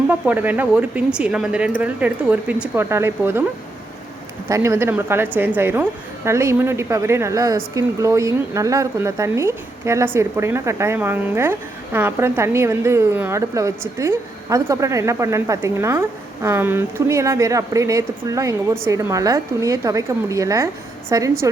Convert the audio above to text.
ரொம்ப போட வேண்டாம், ஒரு பிஞ்சு, நம்ம இந்த 2 விரல்ட்டு எடுத்து ஒரு பிஞ்சு போட்டாலே போதும். தண்ணி வந்து நம்மளுக்கு கலர் சேஞ்ச் ஆயிரும். நல்ல இம்யூனிட்டி பவரே, நல்லா ஸ்கின் க்ளோயிங் நல்லாயிருக்கும் இந்த தண்ணி. கேரளா சைடு போனீங்கன்னா கட்டாயம் வாங்குங்க. அப்புறம் தண்ணியை வந்து அடுப்பில் வச்சுட்டு அதுக்கப்புறம் நான் என்ன பண்ணேன்னு பார்த்தீங்கன்னா, துணியெல்லாம் வேறு அப்படியே நேற்று ஃபுல்லாக எங்கள் ஊர் சைடு மழை, துணியே துவைக்க முடியலை. சரின்னு சொல்லி.